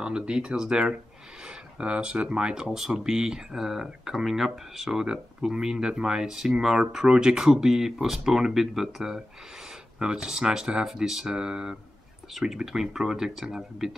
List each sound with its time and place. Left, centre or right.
0.0 s speech: centre